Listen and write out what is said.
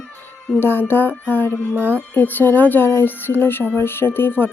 দাদা আর মা, এছাড়াও যারা এসেছিলো সবার সাথেই ফটো।